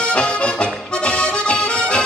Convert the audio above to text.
(no speech)